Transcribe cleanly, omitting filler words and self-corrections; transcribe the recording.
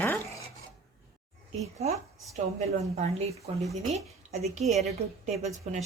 ಈಗ ಸ್ಟವ್ ಮೇಲೆ ಒಂದು ಬಾಣಲಿ ಇಟ್ಕೊಂಡಿದ್ದೀನಿ. ಅದಕ್ಕೆ 2 ಟೇಬಲ್ ಸ್ಪೂನಷ್ಟು.